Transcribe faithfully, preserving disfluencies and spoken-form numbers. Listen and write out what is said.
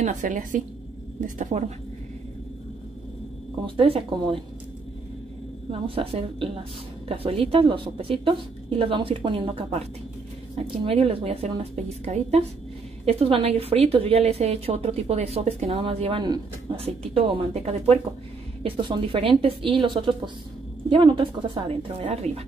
Hacerle así, de esta forma, como ustedes se acomoden. Vamos a hacer las cazuelitas, los sopecitos, y las vamos a ir poniendo acá aparte. Aquí en medio les voy a hacer unas pellizcaditas. Estos van a ir fritos. Yo ya les he hecho otro tipo de sopes que nada más llevan aceitito o manteca de puerco. Estos son diferentes y los otros pues llevan otras cosas adentro, ¿verdad? Arriba.